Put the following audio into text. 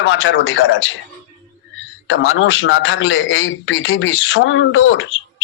বাঁচার অধিকার আছে। তা মানুষ না থাকলে এই পৃথিবী সুন্দর।